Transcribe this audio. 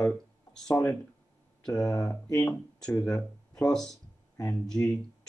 Solid in to the plus and G.